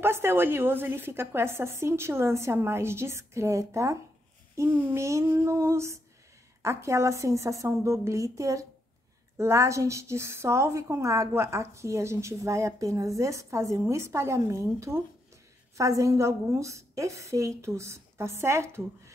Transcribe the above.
O pastel oleoso, ele fica com essa cintilância mais discreta e menos aquela sensação do glitter. Lá a gente dissolve com água, aqui a gente vai apenas fazer um espalhamento, fazendo alguns efeitos, tá certo?